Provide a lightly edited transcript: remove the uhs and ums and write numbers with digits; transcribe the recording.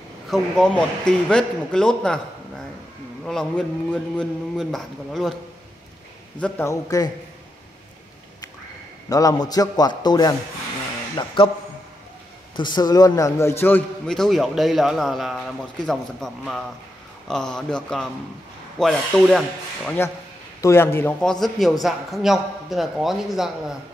Không có một tì vết, một cái lốt nào. Đấy, nó là nguyên bản của nó luôn, rất là ok. Đó là một chiếc quạt tô đèn đẳng cấp thực sự luôn, là người chơi mới thấu hiểu đây là một cái dòng sản phẩm mà được gọi là tô đèn đó nhá. Tô đèn thì nó có rất nhiều dạng khác nhau, tức là có những dạng.